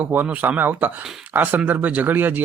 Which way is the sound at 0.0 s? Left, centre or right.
Right.